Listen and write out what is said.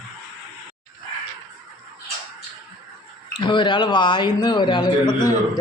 ഒരാൾ വായിന്ന്, ഒരാൾ.